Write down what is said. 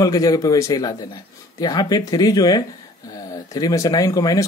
के जगह पे वैसे ही ला देना है। तो यहाँ पे 3 जो है, 3 में से 9 को माइनस।